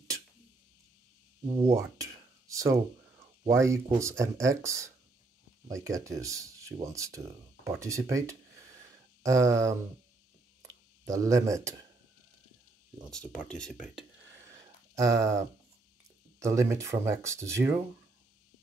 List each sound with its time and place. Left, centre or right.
1.5 s a sound: centre
3.4 s speech: centre
11.1 s speech: centre
13.1 s speech: centre
15.0 s speech: centre